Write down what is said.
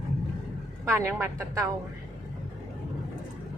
บ้านหยัง บ้านตะเตา